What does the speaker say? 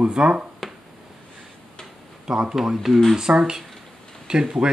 20 par rapport à 2 et 5, quel pourrait